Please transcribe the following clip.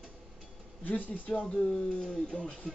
Juste histoire de... Donc je sais.